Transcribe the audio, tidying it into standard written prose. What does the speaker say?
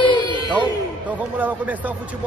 Então vamos lá, vamos começar o futebol.